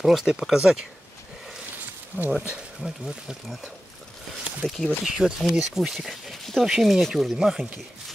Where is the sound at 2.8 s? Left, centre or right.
Centre.